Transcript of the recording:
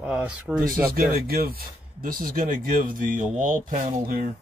screws up there. This is going to give the wall panel here.